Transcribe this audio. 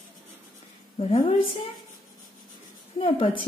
બરાબર છે? ને પછી.